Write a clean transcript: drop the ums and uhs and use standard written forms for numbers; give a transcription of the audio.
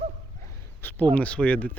Вспомни своє дитинство.